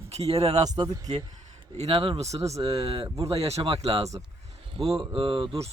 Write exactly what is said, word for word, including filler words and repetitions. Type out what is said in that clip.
Yere rastladık ki inanır mısınız, e, burada yaşamak lazım. Bu e, Dursun.